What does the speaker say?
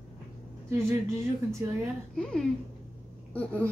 Did you do concealer yet? Mm. Mm-mm.